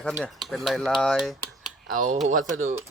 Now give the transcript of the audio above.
ครับเนี่ย เป็นลาย เอาวัสดุ